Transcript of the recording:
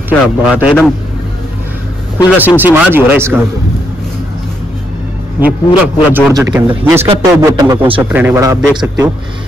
क्या बात है, एकदम खुला सिम सिम आज ही हो रहा है इसका। ये पूरा पूरा जॉर्जेट के अंदर, ये इसका टॉप बॉटम का कॉन्सेप्ट रहने वाला, आप देख सकते हो।